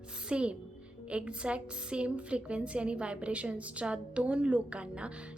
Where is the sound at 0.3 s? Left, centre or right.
Right.